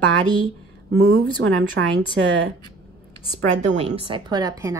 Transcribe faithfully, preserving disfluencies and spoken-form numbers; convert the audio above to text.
Body moves when I'm trying to spread the wings. I put a pin